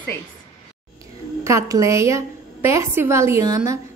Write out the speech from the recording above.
Cattleya percivaliana.